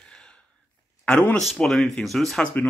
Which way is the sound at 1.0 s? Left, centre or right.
Left.